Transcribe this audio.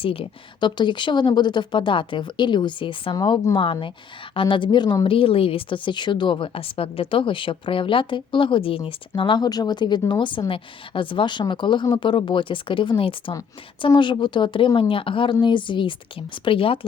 Цілі. Тобто, якщо ви не будете впадати в ілюзії, самообмани, а надмірну мрійливість, то це чудовий аспект для того, щоб проявляти благодійність, налагоджувати відносини з вашими колегами по роботі, з керівництвом. Це може бути отримання гарної звістки, сприятливої.